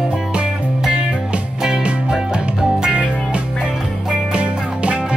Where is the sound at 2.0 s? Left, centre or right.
Centre.